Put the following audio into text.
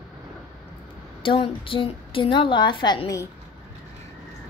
Do not laugh at me.